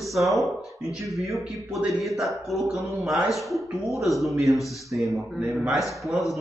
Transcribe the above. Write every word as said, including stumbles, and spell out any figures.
A gente viu que poderia estar colocando mais culturas no mesmo sistema, né? Uhum. Mais plantas.